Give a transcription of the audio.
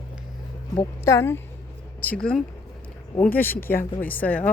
목단 지금 옮겨 심기 하고 있어요.